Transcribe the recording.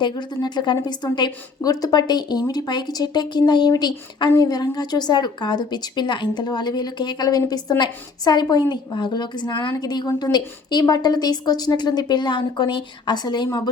ఎగురుతున్నట్లు కనిపిస్తుంటే గుర్తుపట్టి ఏమిటి పైకి చెట్టెక్కిందా ఏమిటి అని వివరంగా చూశాడు. కాదు పిచ్చి పిల్ల. ఇంతలో అలివేలు కేకలు వినిపిస్తున్నాయి. సరిపోయింది, వాగులోకి స్నానానికి దిగుంటుంది, ఈ బట్టలు తీసుకొచ్చినట్లుంది పిల్ల అనుకొని అసలే మబ్బు.